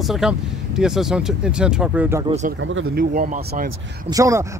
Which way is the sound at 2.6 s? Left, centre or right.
Right.